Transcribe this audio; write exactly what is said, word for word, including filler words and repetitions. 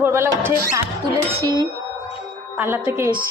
ভোরবেলা উঠে কাঠ তুলেছি পার্লার থেকে এসে।